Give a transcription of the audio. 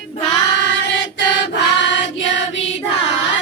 Bharat Bhagya Vidhata.